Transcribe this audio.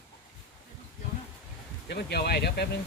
เดี๋ยวมันเกี่ยวไว้เดี๋ยวแป๊บนึง